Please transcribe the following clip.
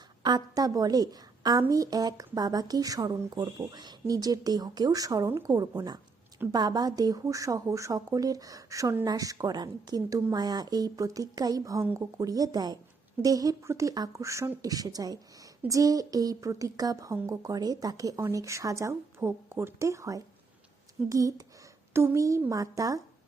আত্মা বলে, আমি এক বাবাকেই স্মরণ করব, নিজের দেহকেও স্মরণ করব না। বাবা দেহ সহ সকলের সন্ন্যাস করান, কিন্তু মায়া এই প্রতিজ্ঞাই ভঙ্গ করিয়ে দেয়। দেহের প্রতি আকর্ষণ এসে যায়। যে এই প্রতিজ্ঞা ভঙ্গ করে তাকে অনেক সাজাও ভোগ করতে হয়। গীত, তুমি মাতা।